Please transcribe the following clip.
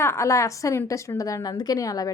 అలా అస్సలు ఇంట్రెస్ట్ ఉండదండి. అందుకే నేను అలా.